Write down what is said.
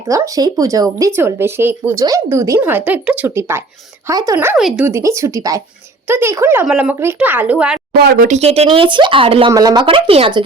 একদম সেই পুজো অবধি চলবে। সেই পুজোয় দুদিন হয়তো একটু ছুটি পায়, হয়তো না, ওই দুদিনই ছুটি পায়। তো দেখুন লম্বা লম্বা করে একটু আলু আর বরবটি কেটে নিয়েছি, আর লম্বা লম্বা করে পেঁয়াজও।